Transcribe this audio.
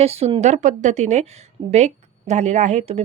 सुंदर पद्धतीने बेक झालेला आहे. तुम्ही.